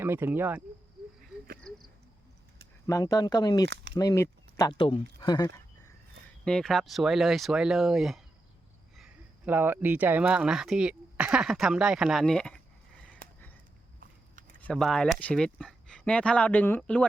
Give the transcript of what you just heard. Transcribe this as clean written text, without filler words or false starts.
ไม่ถึงยอด บางต้นก็ไม่มีตาตุ่ม นี่ครับสวยเลยสวยเลย เราดีใจมากนะที่ ทำได้ขนาดนี้ สบายและชีวิต เนี่ยถ้าเราดึงลวด